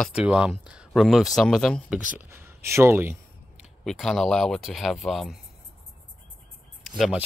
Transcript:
Have to remove some of them because surely we can't allow it to have that much.